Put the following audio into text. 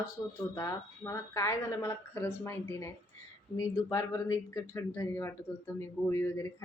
होत होता. मला काय झालं मला खरंच माहिती नाही. मी दुपारपर्यंत इतकं ठणठणीत वाटत होतं. मी गोळी वगैरे.